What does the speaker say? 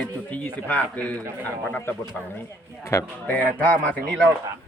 จุดที่ 25 คืออ่างพักน้ำตำบลฝั่งนี้ ครับ แต่ถ้ามาถึงนี้แล้ว